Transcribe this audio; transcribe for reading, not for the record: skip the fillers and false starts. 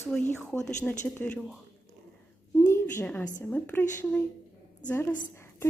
Своїх ходиш на чотирьох. Ні вже, Ася, ми прийшли. Зараз.